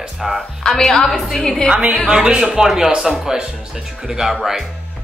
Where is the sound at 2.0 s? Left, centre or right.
Right.